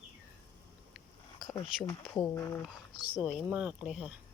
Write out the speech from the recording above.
ข้าวชมพูสวยมากเลยค่ะ